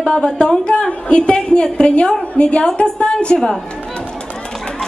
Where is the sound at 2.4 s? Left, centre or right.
Left.